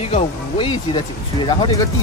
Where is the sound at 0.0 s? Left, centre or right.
Centre.